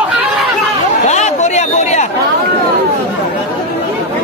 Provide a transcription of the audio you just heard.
Boriya, boriya.